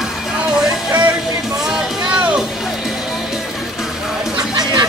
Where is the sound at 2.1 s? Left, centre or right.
Right.